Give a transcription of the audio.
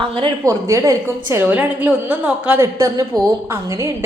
അങ്ങനെ ഒരു പൊറുതിയേടായിരിക്കും. ചിലവരാണെങ്കിൽ ഒന്നും നോക്കാതെ ഇട്ടെറിഞ്ഞ് പോവും, അങ്ങനെയുണ്ട്.